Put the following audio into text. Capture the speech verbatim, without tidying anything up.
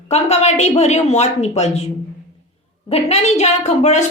કમકમાટી ભર્યું મોત નીપજ્યું. ઘટનાની જાણ ખંભોળજ.